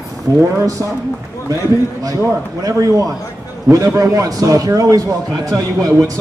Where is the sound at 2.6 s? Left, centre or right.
Right.